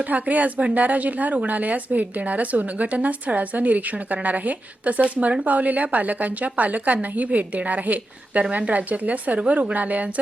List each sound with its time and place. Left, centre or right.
0.0 s speech: right